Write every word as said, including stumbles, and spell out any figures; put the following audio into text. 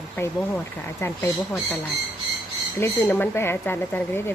ไปบ่ฮอดค่ะ อาจารย์ไปบ่ฮอดตลาด ก็เลยซื้อน้ำมันไปให้อาจารย์อาจารย์ก็เลยได้